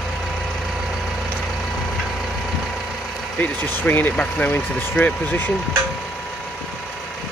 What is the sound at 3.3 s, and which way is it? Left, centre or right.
Speech, left.